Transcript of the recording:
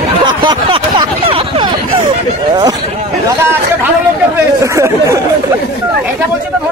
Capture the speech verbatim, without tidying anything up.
দাদা আজকে ভালো লোককে পেয়েছি। এটা বলছে তো।